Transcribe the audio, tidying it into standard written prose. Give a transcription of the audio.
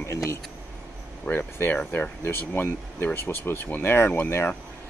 In the right up there. There's one. There was supposed to be one there and one there.